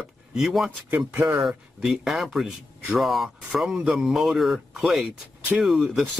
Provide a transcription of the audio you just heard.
You want to compare the amperage draw from the motor plate to the